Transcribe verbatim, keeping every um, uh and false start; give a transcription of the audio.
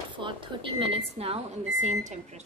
For thirty minutes now in the same temperature.